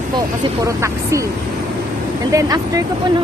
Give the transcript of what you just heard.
Po kasi puro taxi. And then after ko po ng